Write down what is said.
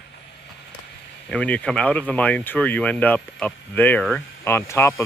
And when you come out of the mine tour, you end up up there on top of